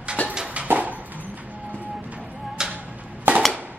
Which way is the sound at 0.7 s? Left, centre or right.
Right.